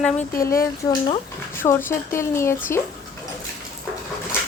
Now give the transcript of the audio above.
আমি তেলের জন্য সর্ষের তেল নিয়েছি।